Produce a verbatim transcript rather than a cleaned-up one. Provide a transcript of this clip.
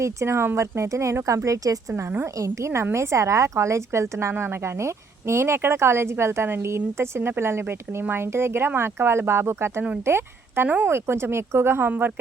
ఇచ్చిన హోంవర్క్ని అయితే నేను కంప్లీట్ చేస్తున్నాను. ఏంటి నమ్మేశారా కాలేజ్కి వెళ్తున్నాను అనగానే? నేను ఎక్కడ కాలేజీకి వెళ్తానండి ఇంత చిన్న పిల్లల్ని పెట్టుకుని. మా ఇంటి దగ్గర మా అక్క వాళ్ళ బాబు ఒక అతను ఉంటే తను కొంచెం ఎక్కువగా హోంవర్క్.